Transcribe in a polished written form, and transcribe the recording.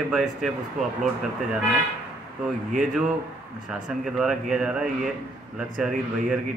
By step उसको upload करते जाना है। तो ये जो शासन के द्वारा किया जा रहा है, ये लक्षहरित बैहर की।